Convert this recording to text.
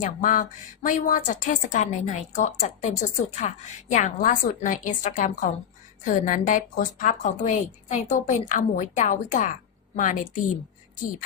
อย่างมาก ไม่ว่าจะเทศกาลไหนๆก็จัดเต็มสุดๆค่ะ อย่างล่าสุดใน Instagram ของเธอนั้นได้โพสต์ภาพของตัวเองแต่งตัวเป็นอาหมวยดาวิกา มาในธีมกี่